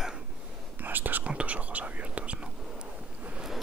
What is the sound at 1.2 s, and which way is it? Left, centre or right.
Whispering, right.